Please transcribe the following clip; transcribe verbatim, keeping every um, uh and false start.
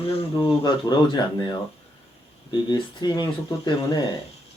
선명도가 돌아오진 않네요. 이게 스트리밍 속도 때문에.